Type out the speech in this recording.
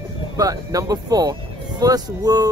But number 4, first world